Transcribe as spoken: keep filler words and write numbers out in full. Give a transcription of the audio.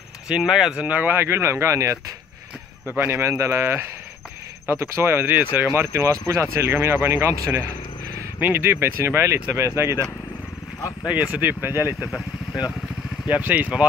Siin mägedes on nagu vähe külmem ka, nii et me panime endale natuke soojemad riided selga, Martin uhas pusad selga, mina panin kampsuni. Mingi tüüp meid siin juba jälitab ees, nägid? Nägid, et see tüüp meid jälitab või? Või noh, jääb seisma, vaatab.